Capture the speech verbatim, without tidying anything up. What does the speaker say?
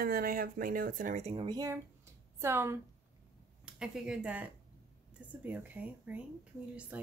And then I have my notes and everything over here. So I figured that this would be okay, right? Can we just like